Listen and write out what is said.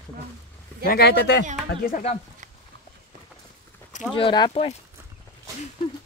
Venga, GTT, aquí está el campo. Llora pues.